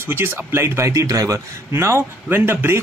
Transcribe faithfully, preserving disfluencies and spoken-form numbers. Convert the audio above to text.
which is applied by the driver. Now when the brake